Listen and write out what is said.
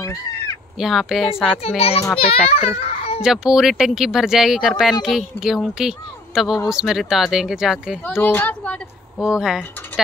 और यहाँ पे साथ में वहाँ पे ट्रैक्टर, जब पूरी टंकी भर जाएगी करपैन की गेहूं की, तब वो उसमें रिता देंगे जाके। दो वो है।